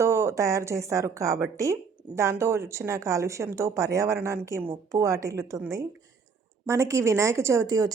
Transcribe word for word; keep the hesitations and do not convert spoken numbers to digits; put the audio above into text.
తయారు చేస్తారు కాబట్టి దాంతో వచ్చిన కాలుష్యంతో పర్యావరణానికి ముప్పు వాటిల్లుతుంది. మనకి వినాయక చవితి.